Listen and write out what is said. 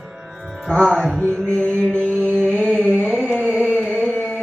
काही नेणे.